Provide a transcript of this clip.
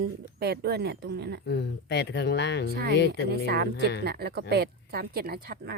8ด้วยเนี่ยตรงเนี้ยน่ะ 8ข้างล่าง ใช่ เฮ้ย อันนี้ ตรง 37น่ะแล้วก็8 37น่ะชัดมาก